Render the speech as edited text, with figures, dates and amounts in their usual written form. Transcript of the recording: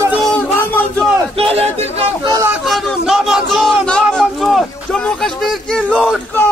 नामंजूर, काले दिन का काला कानून नामंजूर, नामंजूर। जम्मू कश्मीर की लूट को।